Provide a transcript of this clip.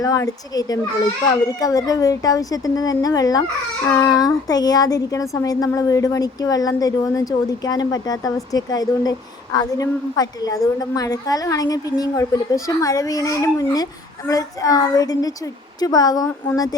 അടിച്ച് കയറ്റാൻ പറ്റുള്ളൂ. ഇപ്പോൾ അവർക്ക് അവരുടെ വീട്ടാവശ്യത്തിന് തന്നെ വെള്ളം തികയാതിരിക്കണ സമയത്ത് നമ്മൾ വീട് പണിക്ക് വെള്ളം തരുമോയെന്ന് ചോദിക്കാനും പറ്റാത്ത അവസ്ഥയൊക്കെ ആയതുകൊണ്ട് അതിനും പറ്റില്ല. അതുകൊണ്ട് മഴക്കാലമാണെങ്കിൽ പിന്നെയും കുഴപ്പമില്ല. പക്ഷെ മഴ പെയ്യണതിന് മുന്നേ നമ്മൾ വീടിന്റെ ചുറ്റുഭാഗവും ഒന്ന്.